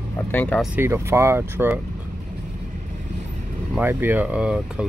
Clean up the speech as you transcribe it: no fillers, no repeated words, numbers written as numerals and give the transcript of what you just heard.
I think I see the fire truck. Might be a